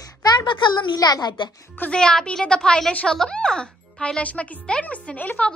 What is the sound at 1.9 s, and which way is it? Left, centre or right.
Speech, centre.